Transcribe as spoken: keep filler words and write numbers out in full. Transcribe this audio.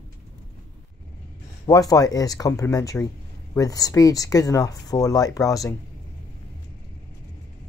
Wi-Fi is complimentary, with speeds good enough for light browsing.